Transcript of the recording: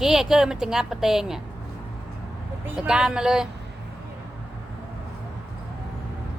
กี้ไอ้เกอร์มันจะงับประเตงอ่ะ จัดการมาเลย